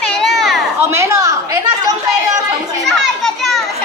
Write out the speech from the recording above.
没了。哦，没了。哎，那胸推要重新。最后一个叫。